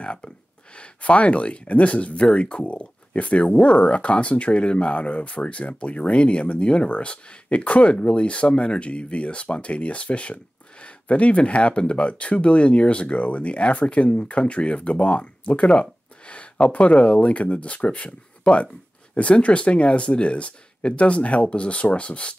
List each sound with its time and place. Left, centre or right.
0.0 s speech: left